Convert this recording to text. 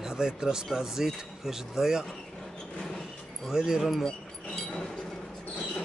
هذا ال trace تاع الزيت كيفاش تضيع، وهذه ال roulement.